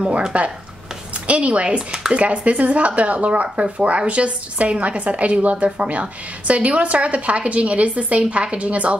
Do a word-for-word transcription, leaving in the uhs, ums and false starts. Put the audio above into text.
More, but anyways, this guys, this is about the Lorac Pro four. I was just saying, like I said, I do love their formula. So I do want to start with the packaging. It is the same packaging as all